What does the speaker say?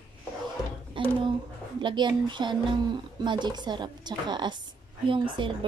Ano, lagyan siya ng Magic Sarap tsaka yung silver.